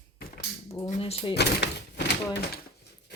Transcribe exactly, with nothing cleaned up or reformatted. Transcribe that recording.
Бо вони ще й той.